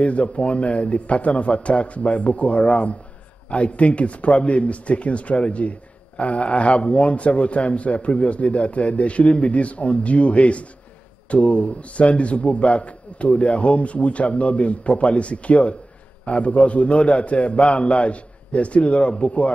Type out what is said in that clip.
Based upon the pattern of attacks by Boko Haram, I think it's probably a mistaken strategy. I have warned several times previously that there shouldn't be this undue haste to send these people back to their homes which have not been properly secured, because we know that by and large, there's still a lot of Boko